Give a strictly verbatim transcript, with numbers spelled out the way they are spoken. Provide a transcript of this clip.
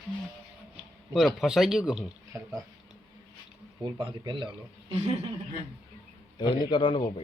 બરોબર ફસાઈ ગયું કે હું? ખાલી ફૂલ પાસેથી પહેલ લેવાનું. એવું નહીં કરવાનું બાપા.